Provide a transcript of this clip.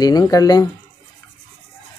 Cleaning कर लें।